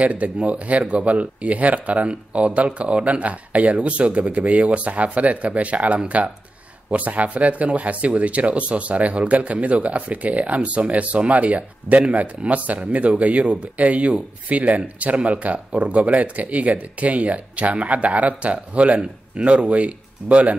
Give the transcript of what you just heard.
Heer degmo, heer gobol iyo heer qaran oo dalka oo dhan ah ayaa lagu soo gebagabeeyey war-saxaafadeedka beesha caalamka. War-saxaafadeedkan waxaa si wadajira usoo saaray Howlgalka Midowga Afrika ee AMISOM ee Soomaaliya, Denmark, Masar, Midowda Yurub, AU, Finland, Jarmalka, Urur Goboleedka IGAD, Kenya, Jaamacadda Carabta, Holland, Norway, Poland.